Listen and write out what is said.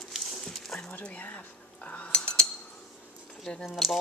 And what do we have? Put it in the bowl.